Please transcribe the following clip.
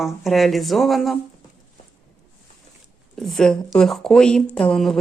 Реалізовано з легкої талановитої.